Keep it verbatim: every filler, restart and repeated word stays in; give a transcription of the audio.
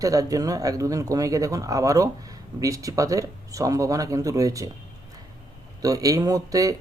তার জন্য এক দুদিন কমে গিয়ে দেখুন আবারও বৃষ্টিপাতের সম্ভাবনা কিন্তু রয়েছে। তো এই মুহূর্তে।